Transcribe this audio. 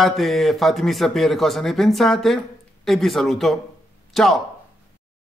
Fatemi sapere cosa ne pensate e vi saluto. Ciao!